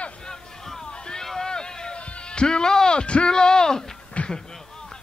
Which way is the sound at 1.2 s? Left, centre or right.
Centre.